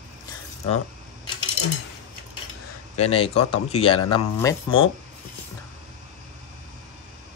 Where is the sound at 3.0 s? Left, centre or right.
Centre.